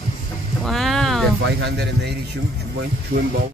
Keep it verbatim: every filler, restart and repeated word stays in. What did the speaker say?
Wow. The five hundred eighty shrimp, shrimp boat.